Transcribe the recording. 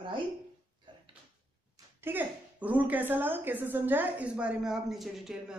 I current की। ठीक है, रूल कैसा लगा, कैसे समझा है, इस बारे में आप नीचे डिटेल में।